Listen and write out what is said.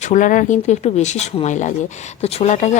ছোলাটার কিন্তু একটু বেশি সময় লাগে। তো ছোলাটাকে